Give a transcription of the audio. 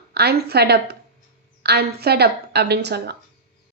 I'm fed up, I'm fed up அப்படின்னு சொல்லலாம்.